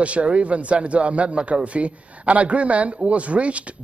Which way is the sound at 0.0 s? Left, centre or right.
Right.